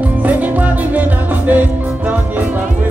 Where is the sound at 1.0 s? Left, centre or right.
Right.